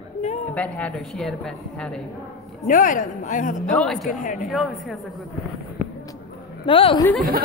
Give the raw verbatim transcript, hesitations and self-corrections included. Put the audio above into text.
No. A bad hair day. She had a bad hair day. No, I don't. I have always No, I good hair day. She always has a good hair. No.